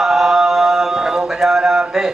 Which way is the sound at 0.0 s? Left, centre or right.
Centre.